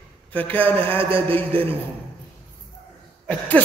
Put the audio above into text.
فكان هذا ديدنهم.